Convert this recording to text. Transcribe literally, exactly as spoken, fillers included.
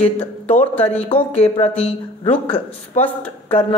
तौर तरीकों के प्रति रुख स्पष्ट करना।